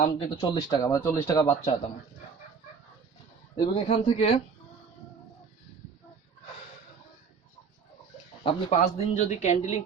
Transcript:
কিন্তু 40 টাকা, মানে 40 টাকা বাচ্চা দাম। এবং এখান থেকে আপনি 5 দিন যদি ক্যান্ডেলিং